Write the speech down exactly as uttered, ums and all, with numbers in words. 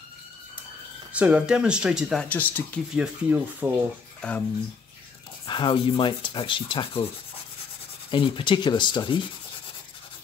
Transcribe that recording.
So I've demonstrated that just to give you a feel for um, how you might actually tackle any particular study.